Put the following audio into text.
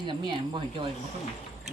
กับเมียบ่ให้จอยบ่คน